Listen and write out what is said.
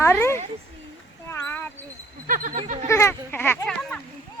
अरे.